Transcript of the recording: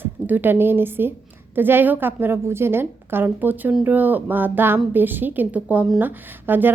দুইটা নিয়ে নিছি। তো যাই হোক, আপনারা বুঝে নেন, কারণ প্রচণ্ড দাম বেশি কিন্তু কম না। কারণ যারা